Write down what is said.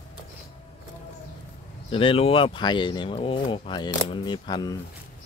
จะได้รู้ว่าไผ่เนี่ยว่าโอ้ไผ่เนี่ยมันมีพันธุ์